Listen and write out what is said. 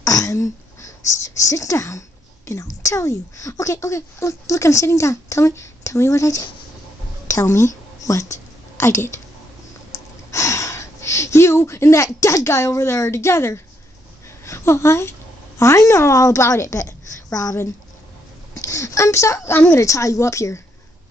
Sit down and I'll tell you. Okay, look, I'm sitting down. Tell me what I did. Tell me what I did. You and that dead guy over there are together. What? I know all about it, but Robin. I'm sorry. I'm gonna tie you up here.